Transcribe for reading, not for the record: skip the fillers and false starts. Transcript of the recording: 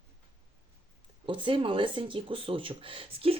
Оцей малесенький кусочок. Скільки